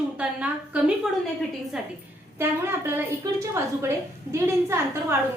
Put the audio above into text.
शिवताना कमी पडू नये फिटिंगसाठी, त्यामुळे आपल्याला इकडच्या बाजूकडे 1.5 इंच अंतर वाढवून.